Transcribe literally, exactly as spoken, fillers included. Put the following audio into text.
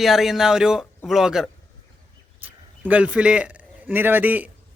അറിയുന്ന ഒരു വ്ളോഗർ, ഗൾഫിൽ നിരവധി.